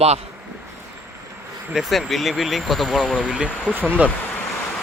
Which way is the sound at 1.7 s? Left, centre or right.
Centre.